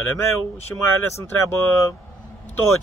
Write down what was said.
Meu și mai ales întreabă tot.